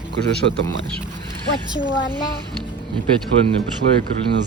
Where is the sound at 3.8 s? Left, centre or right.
Right.